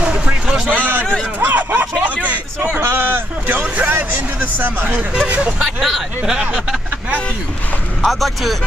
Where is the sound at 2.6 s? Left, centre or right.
Right.